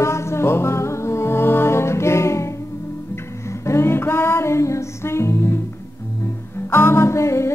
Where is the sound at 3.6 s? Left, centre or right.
Left.